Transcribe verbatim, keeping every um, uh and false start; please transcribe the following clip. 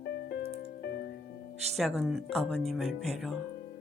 시작은 아버님을 배로.